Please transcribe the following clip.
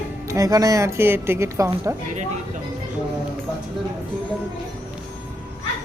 এখানে আর কি ticket counter. বাচ্চাদের।